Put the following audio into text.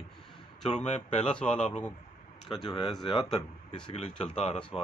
चलो, मैं पहला सवाल आप लोगों का जो है ज़्यादातर बेसिकली चलता आ रहा सवाल।